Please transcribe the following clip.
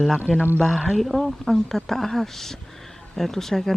Laki ng bahay, oh, ang tataas. Ito second.